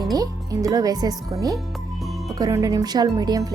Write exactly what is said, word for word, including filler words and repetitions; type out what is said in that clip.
ఇందులో వేసేసుకొని ఒక రెండు నిమిషాలు మీడియం.